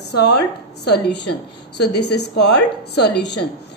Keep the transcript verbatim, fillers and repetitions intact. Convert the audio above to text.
Salt solution. So this is called solution.